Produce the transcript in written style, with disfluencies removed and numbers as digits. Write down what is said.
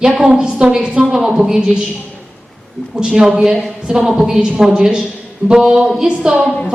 Jaką historię chcą Wam opowiedzieć uczniowie, chce Wam opowiedzieć młodzież, bo jest to